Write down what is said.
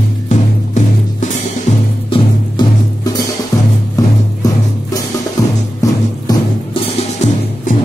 (no speech)